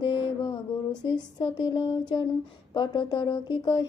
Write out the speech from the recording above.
देव गुरु शिष्य तिलोचन पट तरकी।